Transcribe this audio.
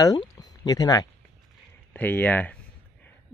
Lớn như thế này thì.